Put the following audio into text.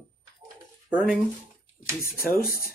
Burning a piece of toast.